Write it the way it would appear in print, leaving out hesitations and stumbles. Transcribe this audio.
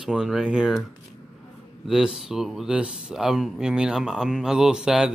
One right here. I mean, I'm a little sad.